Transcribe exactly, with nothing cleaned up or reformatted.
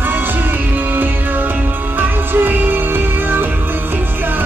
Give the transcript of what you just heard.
I dream, I dream, it's so.